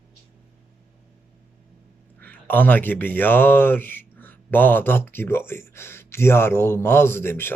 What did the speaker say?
Ana gibi yar, Bağdat gibi diyar olmaz demiş.